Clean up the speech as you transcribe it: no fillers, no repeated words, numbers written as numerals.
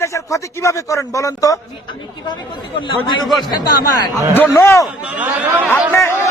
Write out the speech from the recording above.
দেশের ক্ষতি কিভাবে করেন বলেন তো? আমি কিভাবে ক্ষতি করলাম ভাই? দেশটা তো আমার। নো, আপনি।